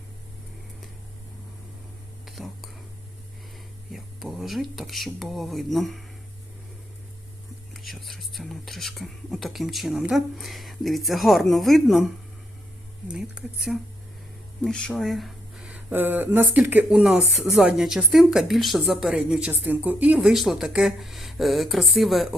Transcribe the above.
Так, як положити, так, щоб було видно. Зараз розтягну трішки. Отаким чином, да? Дивіться, гарно видно. Нитка ця мішає. Наскільки у нас задня частинка більша за передню частинку. І вийшло таке красиве.